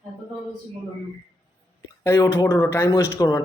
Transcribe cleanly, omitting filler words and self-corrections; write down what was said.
এতটাও বেশি বলো না। এই ওঠো ওঠো, টাইম ওয়েস্ট করো না।